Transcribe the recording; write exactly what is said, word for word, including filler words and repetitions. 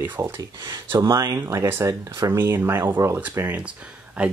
Faulty. So mine, like I said, for me and my overall experience, I